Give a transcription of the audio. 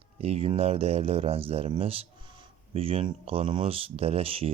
İyi günler değerli öğrencilerimiz. Bugün konumuz dere şiiri.